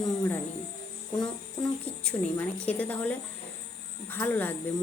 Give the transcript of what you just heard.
নোংরা নেই, কোনো কোনো কিচ্ছু নেই, মানে খেতে তাহলে ভালো লাগবে।